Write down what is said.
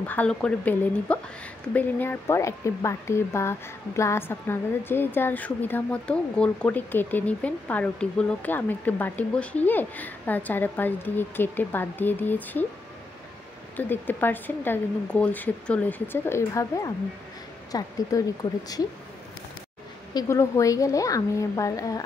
ভালো করে বেলে নিব। তো বেলে নেওয়ার পর একটি বাটি বা গ্লাস আপনারা যে যার সুবিধা মতো গোল করে কেটে নেবেন পাউরুটিগুলোকে। আমি একটি বাটি বসিয়ে চারপাশ দিয়ে কেটে বাদ দিয়ে দিয়েছি। তো দেখতে পারছেন এটা কিন্তু গোল শেপ চলে এসেছে। তো এইভাবে আমি চারটি তৈরি করেছি। এগুলো হয়ে গেলে আমি এবার